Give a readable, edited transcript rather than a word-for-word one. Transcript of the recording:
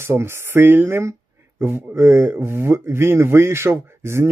Сильним він вийшов з.